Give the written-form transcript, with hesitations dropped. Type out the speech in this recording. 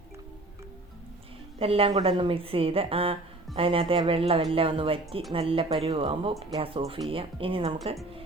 ഇതെല്ലാം കൂടെ ഒന്ന് മിക്സ് ചെയ്ത് അതിനകത്തെ ആ വെള്ളമെല്ലാം ഒന്ന് വറ്റി നല്ല പരുവമാകുമ്പോൾ ഗ്യാസ് ഓഫ് ചെയ്യാം. ഇനി നമുക്ക്